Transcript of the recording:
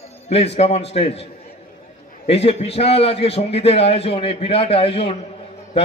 Please come on stage. এই যে বিশাল আজকে সঙ্গীতের আয়োজন, এই বিরাট আয়োজন।